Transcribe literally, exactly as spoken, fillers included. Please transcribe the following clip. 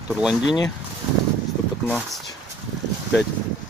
Торландіні сто п'ятнадцять, п'ять.